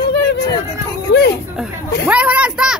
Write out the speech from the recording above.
Wait, hold on, stop.